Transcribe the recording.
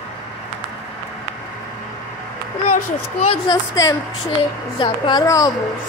Proszę, skład zastępczy za parowóz.